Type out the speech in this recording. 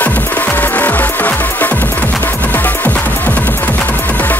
(no speech)